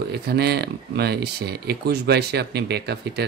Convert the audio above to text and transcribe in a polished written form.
এখানে এসে 21-22-এ আপনি ব্যাকআপ হিটার।